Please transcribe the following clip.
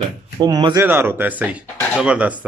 वो मज़ेदार होता है, सही ज़बरदस्त।